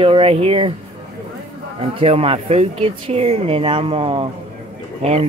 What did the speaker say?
Right here until my food gets here, and then I'm gonna hand.